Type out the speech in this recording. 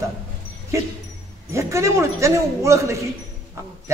हे कलेमुळे त्याने ओळखलं की.